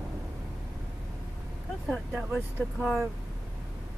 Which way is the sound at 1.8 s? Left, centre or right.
Centre.